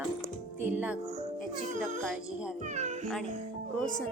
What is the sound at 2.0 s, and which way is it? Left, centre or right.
Speech, centre.